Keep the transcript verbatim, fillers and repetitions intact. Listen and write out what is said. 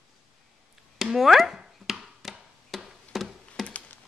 More?